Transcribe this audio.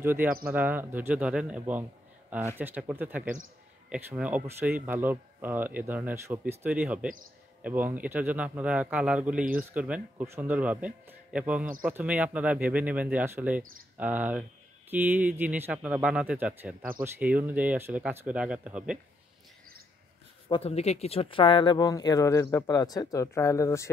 যদি আপনারা ধৈর্য ধরেন এবং চেষ্টা করতে থাকেন, একসময় অবশ্যই ভালো এ ধরনের শোপিস তৈরি হবে। এবং এটার জন্য আপনারা কালারগুলি ইউজ করবেন খুব সুন্দরভাবে, এবং প্রথমেই আপনারা ভেবে নেবেন যে আসলে কি জিনিস আপনারা বানাতে চাচ্ছেন, তারপর সেই অনুযায়ী আসলে কাজ করে আগাতে হবে। প্রথম দিকে কিছু ট্রায়াল এবং এররের ব্যাপার আছে, তো ট্রায়াল এরর।